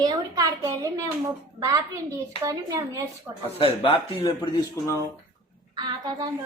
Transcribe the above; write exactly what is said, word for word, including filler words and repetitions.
దేవుడి కాడికి వెళ్ళి మేము బాపిని తీసుకొని మేము నేర్చుకున్నాం. సరే, బాప్తిజం ఎప్పుడు తీసుకున్నావు? ఆ కదండి.